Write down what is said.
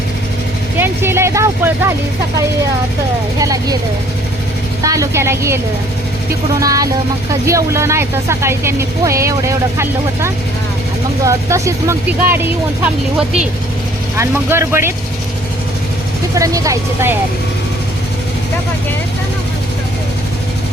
त्यांची लय धावपळ झाली सकाळी. ह्याला गेलं, तालुक्याला गेलं, तिकडून आलं, मग जेवलं नाही तर सकाळी त्यांनी पोहे एवढं एवढं खाल्लं होतं आणि मग तशीच मग ती गाडी येऊन थांबली होती आणि मग गडबडीत तिकडं निघायची तयारी. डबा घ्यायचा ना मग.